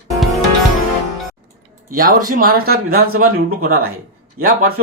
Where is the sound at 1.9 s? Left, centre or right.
Right.